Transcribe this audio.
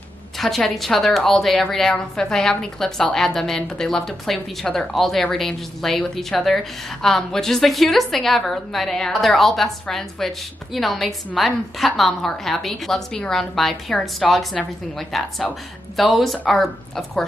Touch at each other all day, every day. I don't know if I have any clips, I'll add them in, but they love to play with each other all day, every day, and just lay with each other, which is the cutest thing ever, might I add. They're all best friends, which, you know, makes my pet mom heart happy. Loves being around my parents' dogs and everything like that. So those are, of course,